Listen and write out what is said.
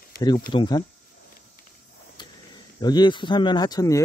그리고 부동산. 여기 수산면 하천리에.